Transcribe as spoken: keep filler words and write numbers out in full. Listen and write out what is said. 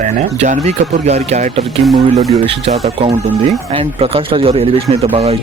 జాన్వీ కపూర్ గారి క్యారెక్టర్ కి మూవీలో డ్యూరేషన్ చాలా తక్కువ ఉంటుంది. అండ్ ప్రకాష్ రాజ్ గారు ఎలివేషన్ అయితే బాగా.